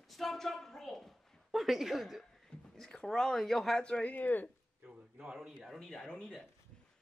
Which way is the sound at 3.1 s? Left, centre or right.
Centre.